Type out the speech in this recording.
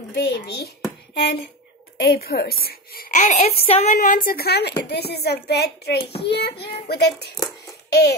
Baby and a purse. And if someone wants to come, this is a bed right here with a